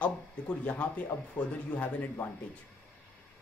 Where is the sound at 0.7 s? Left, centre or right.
Left.